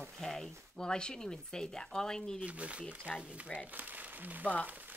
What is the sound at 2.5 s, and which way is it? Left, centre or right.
Speech, right.